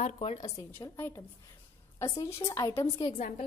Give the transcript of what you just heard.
Are called essential items. Essential items के example.